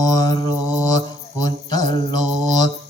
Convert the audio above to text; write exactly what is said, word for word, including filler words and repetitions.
โรกุตตโล